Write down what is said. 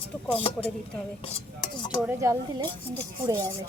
একটু কম করে দিতে হবে, খুব জোরে জাল দিলে কিন্তু পুড়ে যাবে।